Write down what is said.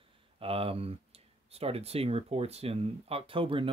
Started seeing reports in October and